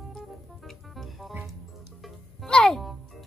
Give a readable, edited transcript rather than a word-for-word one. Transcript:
Hei.